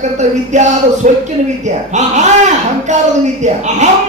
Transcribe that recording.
ವಿದ್ಯಾ ಅದು ಸೊಕ್ಕಿನ ವಿದ್ಯೆ, ಅಹಂಕಾರದ ವಿದ್ಯೆ. ಅಹಂ.